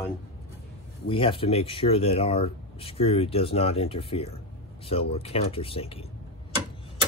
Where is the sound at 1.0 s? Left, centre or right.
Centre.